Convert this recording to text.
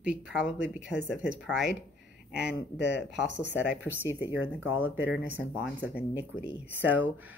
Probably because of his pride. And the apostle said, I perceive that you're in the gall of bitterness and bonds of iniquity. So